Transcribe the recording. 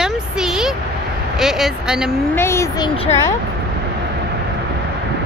It is an amazing truck.